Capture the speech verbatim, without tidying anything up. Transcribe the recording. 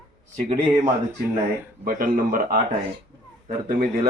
शिगडी हे माझं चिन्ह आहे, बटन नंबर आठ आहे. तर तुम्ही दिलं.